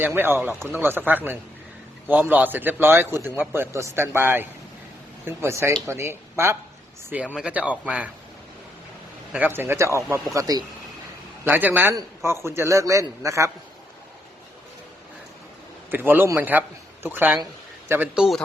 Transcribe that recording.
ยังไม่ออกหรอกคุณต้องรอสักพักหนึ่ง warm หลอดเสร็จเรียบร้อย คุณถึงมาเปิดตัว standby ซึ่งเปิดใช้ตัวนี้ปั๊บเสียงมันก็จะออกมานะครับ เสียงก็จะออกมาปกติ หลังจากนั้นพอคุณจะเลิกเล่นนะครับ ปิด volume มันครับ ทุกครั้งจะเป็นตู้